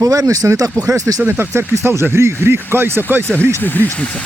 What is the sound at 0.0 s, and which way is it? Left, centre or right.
Speech, right.